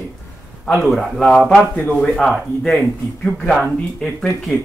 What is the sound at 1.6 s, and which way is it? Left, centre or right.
Speech, left.